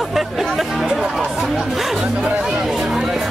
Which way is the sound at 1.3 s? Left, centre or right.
Centre.